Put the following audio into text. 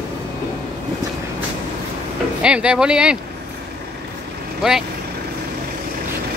Em, saya boleh em. Boleh.